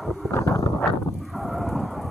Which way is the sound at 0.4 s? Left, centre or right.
Left.